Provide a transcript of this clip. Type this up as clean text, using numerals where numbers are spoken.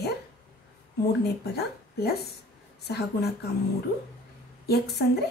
ಮೂರನೇ ಪದ plus ಸಹಗುಣಕ 3, X ಅಂದರೆ.